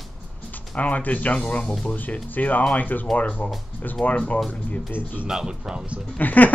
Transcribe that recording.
I don't like this jungle rumble bullshit. See, I don't like this waterfall. This waterfall is gonna be a bitch. Does not look promising.